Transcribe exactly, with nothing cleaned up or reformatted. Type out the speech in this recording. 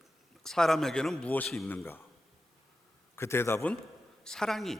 사람에게는 무엇이 있는가? 그 대답은 사랑이.